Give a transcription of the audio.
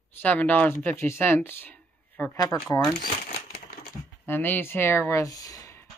$7.50 for peppercorns. And these here was